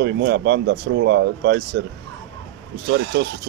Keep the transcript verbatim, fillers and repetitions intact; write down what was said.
Moja banda, Frula, Pajser, u stvari to su.